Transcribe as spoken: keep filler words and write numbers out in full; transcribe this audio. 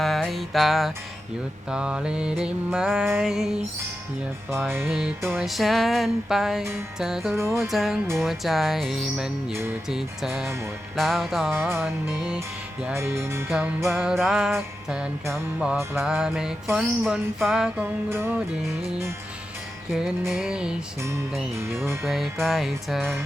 ยตา หยุดต่อเลยได้ไหม อย่าปล่อยให้ตัวฉันไป เธอก็รู้ทั้งหัวใจ มันอยู่ที่เธอหมดแล้วตอนนี้ อย่าได้ยินคำว่ารัก แทนคำบอกลาเมฆฝนบนฟ้าคงรู้ดี คืนนี้ฉันได้อยู่ใกล้ๆเธอ